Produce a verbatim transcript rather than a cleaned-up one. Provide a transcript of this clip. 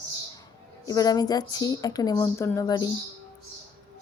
এবার আমি যাচ্ছি একটা নেমন্তন্ন বাড়ি।